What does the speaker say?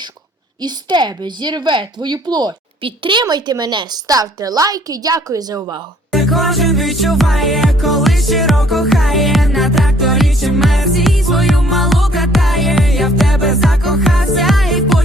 І з тебе зірве твою плоть. Підтримайте мене, ставте лайки, дякую за увагу. Кожен відчуває, коли щиро кохає, на тракторі чи мерсі свою малу катає. Я в тебе закохався і.